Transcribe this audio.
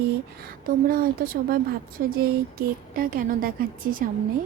তোমরা হয়তো সবাই ভাবছো যে এই কেকটা কেন দেখাচ্ছি সামনে।